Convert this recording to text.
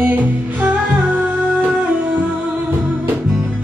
Higher.